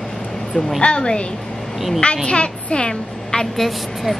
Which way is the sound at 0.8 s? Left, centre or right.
Left.